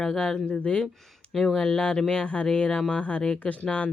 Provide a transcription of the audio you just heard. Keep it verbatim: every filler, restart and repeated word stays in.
அழகாக இருந்தது. இவங்க எல்லாருமே ஹரே ராமா ஹரே கிருஷ்ணா.